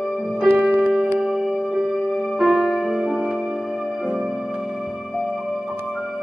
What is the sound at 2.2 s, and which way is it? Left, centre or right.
Music, centre.